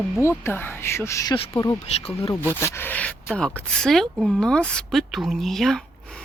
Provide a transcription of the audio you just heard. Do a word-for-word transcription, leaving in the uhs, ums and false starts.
Робота, що ж, що ж поробиш, коли робота? Так, це у нас петунія.